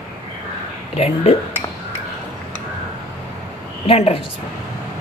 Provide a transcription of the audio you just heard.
2, 2.5 teaspoon.